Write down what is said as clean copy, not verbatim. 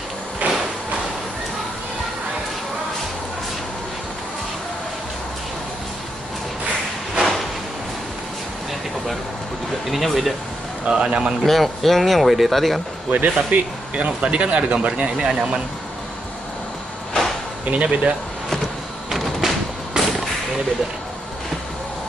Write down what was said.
Ini yang tipe baru juga. Ininya beda, anyaman gitu. Ini yang WD tadi kan? WD, tapi yang tadi kan ada gambarnya, ini anyaman. Ininya beda. Ininya beda.